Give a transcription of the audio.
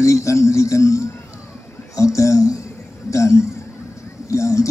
Mendirikan hotel dan ya untuk.